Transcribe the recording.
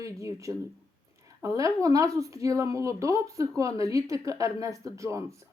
Дівчиною. Але вона зустріла молодого психоаналітика Ернеста Джонса.